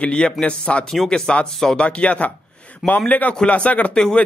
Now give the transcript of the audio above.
के लिए अपने साथियों के साथ सौदा किया था। मामले का खुलासा करते हुए।